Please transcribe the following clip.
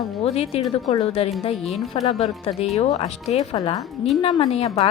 ಓದಿ ತಿಳಿದುಕೊಳ್ಳುವುದರಿಂದ ಏನು ಫಲ ಬರುತ್ತದೆಯೋ ಅಷ್ಟೇ ಫಲ ನಿನ್ನ ಮನೆಯ.